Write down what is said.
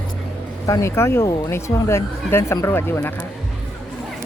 ตอนนี้ก็อยู่ในช่วงเดินเดินสำรวจอยู่นะคะ